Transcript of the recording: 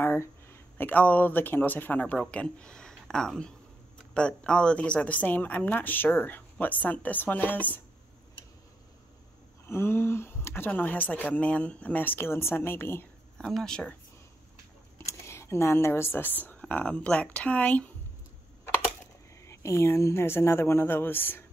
Are like all the candles I found are broken. But all of these are the same. I'm not sure what scent this one is. I don't know. It has like a masculine scent maybe. I'm not sure. And then there was this black tie. And there's another one of those.